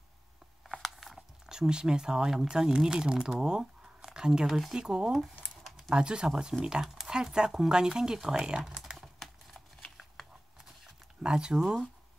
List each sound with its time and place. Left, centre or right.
0.8 s a sound: centre
1.5 s speech: centre
4.0 s a sound: centre
4.5 s speech: centre
4.7 s speech: centre
11.2 s speech: centre